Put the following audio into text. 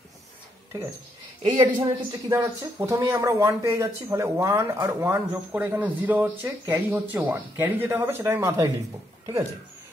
ঠিক আছে? এই অ্যাডিশনের ক্ষেত্রে কি দাঁড়াচ্ছে? প্রথমেই আমরা ওয়ান পেয়ে যাচ্ছি, ফলে ওয়ান আর ওয়ান যোগ করে এখানে জিরো হচ্ছে, ক্যারি হচ্ছে ওয়ান। ক্যারি যেটা হবে সেটা আমি মাথায় লিখবো, ঠিক আছে?